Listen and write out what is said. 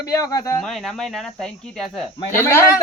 બે વખત? મહિના મહિનાના ત્રણ કીધા છે. મહિના.